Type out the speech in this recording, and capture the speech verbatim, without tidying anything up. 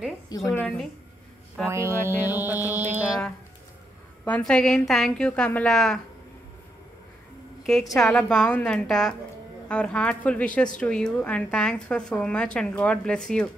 చూడండి, happy birthday Roopa Rupika. Once again thank you Kamala. Cake చాలా బాగుందంట. Our heartful wishes to you and thanks for so much and God bless you.